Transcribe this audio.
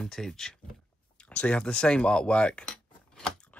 Vintage. So you have the same artwork.